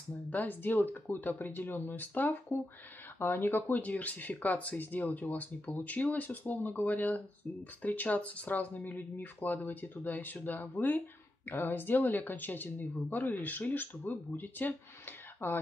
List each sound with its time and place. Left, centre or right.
0.3 s speech: left